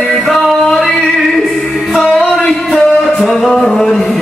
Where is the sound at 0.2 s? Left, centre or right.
Centre.